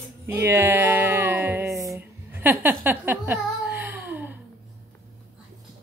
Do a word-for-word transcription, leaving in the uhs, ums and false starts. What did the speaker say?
Yay. Glows.